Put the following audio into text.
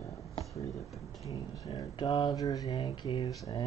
Three different teams here. Dodgers, Yankees,